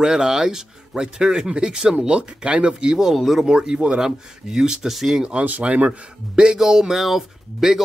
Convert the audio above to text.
Red eyes right there. It makes him look kind of evil, a little more evil than I'm used to seeing on Slimer. Big old mouth, big